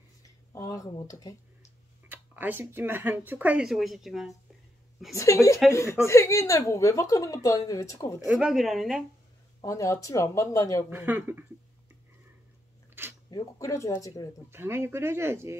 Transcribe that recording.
아, 그럼 어떡해? 아쉽지만 축하해주고 싶지만 생일날 뭐 외박하는 것도 아닌데 왜 축하 못해? 외박이라는데? 아니, 아침에 안 만나냐고. 미역국 끓여줘야지 그래도. 당연히 끓여줘야지.